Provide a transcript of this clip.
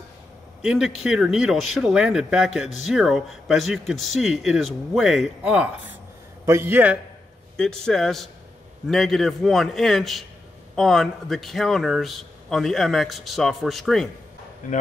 Indicator needle should have landed back at 0, but as you can see, it is way off. But yet, it says -1 inch on the counters on the MX software screen. And now